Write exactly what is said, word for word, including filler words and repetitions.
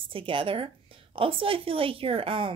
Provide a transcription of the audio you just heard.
Together. Also, I feel like you're um.